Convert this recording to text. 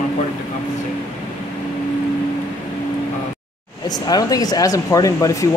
Important to compensate. I don't think it's as important, but if you